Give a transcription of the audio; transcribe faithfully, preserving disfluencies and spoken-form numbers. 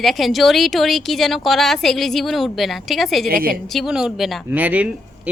দেখেন জরি টরি কি যেন করা আছে, এগুলি জীবনে উঠবে না, ঠিক আছে? এই যে দেখেন, জীবনে উঠবে না। Made in.